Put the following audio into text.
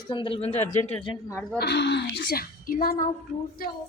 ದೇವಸ್ಥಾನದಲ್ಲಿ ಬಂದು urgent urgent ಮಾಡಬಾರ್ದು. ಇಲ್ಲ, ನಾವು ಪೂರ್ತಿ.